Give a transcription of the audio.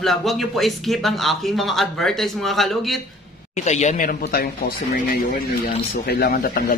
Vlog. Huwag niyo po skip ang aking mga advertise, mga kalugit. Ayan, meron po tayong customer ngayon. Ayan, so kailangan tatanggal.